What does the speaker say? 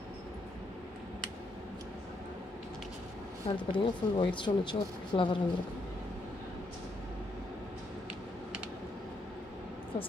அடுத்து பார்த்திங்கன்னா full white stone வச்சு ஒரு ஃப்ளவர் வந்திருக்கு. ஃபஸ்ட்.